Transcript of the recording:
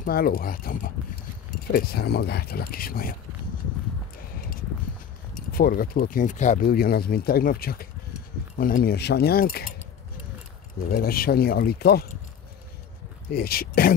Már lóhátamban. Felszáll magától a kis majom. Forgatókönyv kb. Ugyanaz, mint tegnap, csak ma nem jön Sanyánk, a Veres Sanyi Alika, és